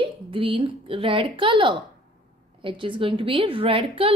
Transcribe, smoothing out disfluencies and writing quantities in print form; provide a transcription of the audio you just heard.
Green, red color. H is going to be red color.